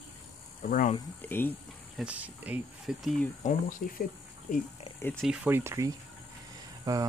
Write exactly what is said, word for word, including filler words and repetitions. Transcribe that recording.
Around eight. It's eight fifty, almost eight fifty. Eight, it's eight forty-three. Uh,